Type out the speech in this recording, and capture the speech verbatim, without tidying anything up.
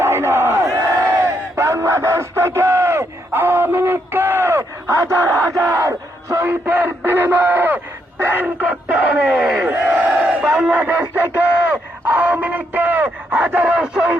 চাই না। বাংলাদেশ থেকে আওয়ামী লীগকে হাজার হাজার শহীদের বিনিময়ে ব্যান করতে হবে। বাংলাদেশ থেকে আওয়ামী লীগকে হাজারো শহীদ।